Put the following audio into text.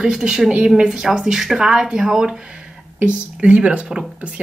Richtig schön ebenmäßig aus, sie strahlt die Haut. Ich liebe das Produkt bis jetzt.